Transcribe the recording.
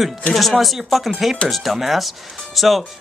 They just want to see your fucking papers, dumbass. So.